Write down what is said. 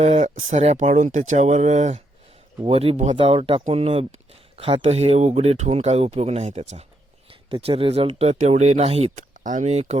सऱ्या पाडून त्याच्यावर वरी भोदावर टाकून खातं हे उघडे ठेवून काही उपयोग नाही त्याचा. त्याचे रिझल्ट तेवढे नाहीत. आम्ही करून.